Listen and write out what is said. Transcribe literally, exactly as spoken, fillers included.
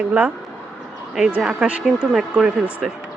মেঘলা, এই যে আকাশ কিন্তু মেঘ করে ফেলছে।